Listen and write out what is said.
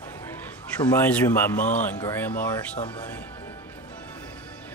This reminds me of my mom and grandma or somebody.